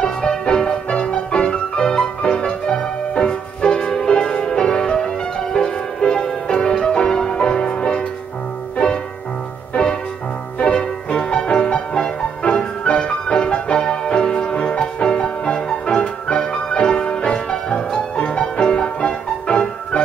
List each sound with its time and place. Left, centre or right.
0.0 s music: centre
10.6 s music: left